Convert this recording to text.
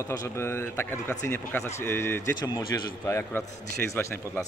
To, żeby tak edukacyjnie pokazać dzieciom, młodzieży tutaj, akurat dzisiaj z Leśnej Podlaskiej.